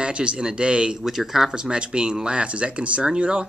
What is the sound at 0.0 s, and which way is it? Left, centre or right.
Speech, right.